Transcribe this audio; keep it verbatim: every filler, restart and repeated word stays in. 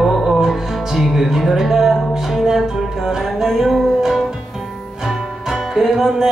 지금 이 노래가 혹시나 불편한가요? 그건 내.